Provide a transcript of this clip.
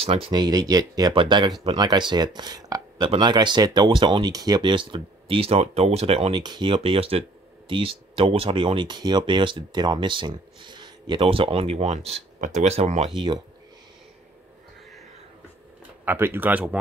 1988, yeah, but like I said, those are the only Care Bears. Those are the only Care Bears that are missing. Yeah, those are the only ones. But the rest of them are here. I bet you guys will.